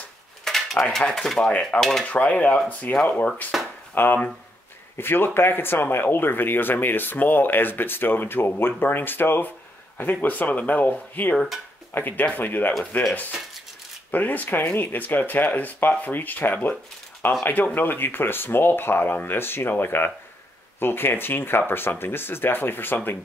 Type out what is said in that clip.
I had to buy it. I want to try it out and see how it works. If you look back at some of my older videos, I made a small Esbit stove into a wood-burning stove. I think with some of the metal here, I could definitely do that with this. But it is kind of neat. It's got a spot for each tablet. I don't know that you'd put a small pot on this, you know, like a little canteen cup or something. This is definitely for something